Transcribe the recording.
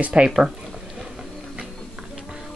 Newspaper.